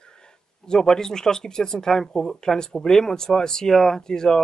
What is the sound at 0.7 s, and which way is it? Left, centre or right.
Speech, centre.